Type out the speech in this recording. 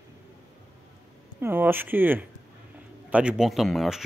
Eu acho que tá de bom tamanho. Eu acho que